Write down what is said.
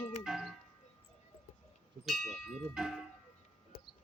Святослав, не роби.